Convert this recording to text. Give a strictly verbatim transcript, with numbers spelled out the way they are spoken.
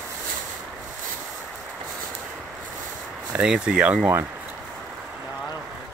I think it's a young one. No, I don't think.